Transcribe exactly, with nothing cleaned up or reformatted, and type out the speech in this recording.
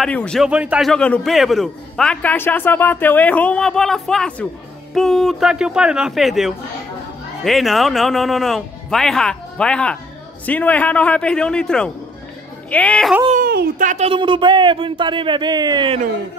O Giovanni tá jogando bêbado. A cachaça bateu, errou uma bola fácil. Puta que o pariu, nós perdeu. Ei, não, não, não, não, não. Vai errar, vai errar. Se não errar, nós vai perder um litrão. Errou! Tá todo mundo bêbado, não tá nem bebendo.